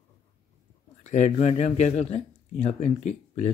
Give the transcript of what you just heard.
अच्छा, एडवांटेज हम क्या करते हैं, यहाँ पे इनकी।